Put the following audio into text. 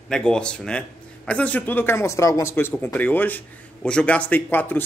negócio, né? Mas antes de tudo eu quero mostrar algumas coisas que eu comprei hoje. Hoje eu gastei R$